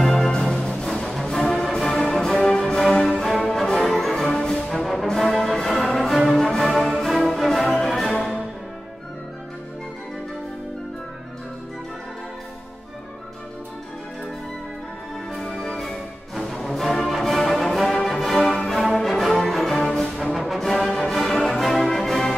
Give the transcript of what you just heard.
(no speech)